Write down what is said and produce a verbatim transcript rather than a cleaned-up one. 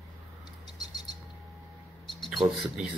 Trotz es nicht.